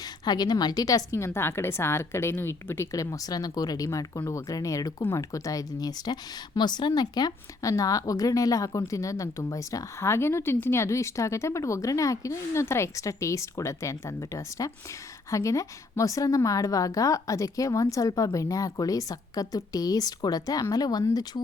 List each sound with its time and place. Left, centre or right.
0.3 s speech: left
2.9 s a woman's voice: left
6.6 s a woman's voice: left